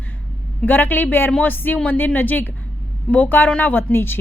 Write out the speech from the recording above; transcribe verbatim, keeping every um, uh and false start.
ગરકલી બેરમો શિવ મંદિર નજીક બોકારોના વતની છે.